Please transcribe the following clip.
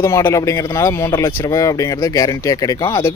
புது மாடல் அப்படிங்கிறதுனால 3.5 லட்ச ரூபாய் அப்படிங்கிறது கேரண்டியாக கிடைக்கும். அதுக்கு.